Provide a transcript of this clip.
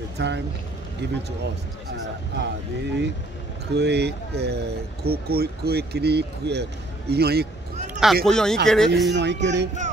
The time given to us. Ní kó kíní iyán yín. Àkóyán yín kéré. Àkóyán yín kéré.